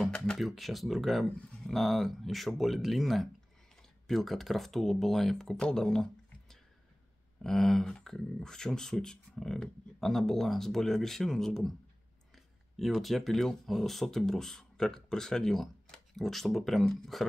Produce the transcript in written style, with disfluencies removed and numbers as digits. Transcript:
Пилка сейчас другая, она еще более длинная. Пилка от Крафтула была, я покупал давно. В чем суть? Она была с более агрессивным зубом. И вот я пилил сотый брус. Как это происходило? Вот чтобы прям хорошо.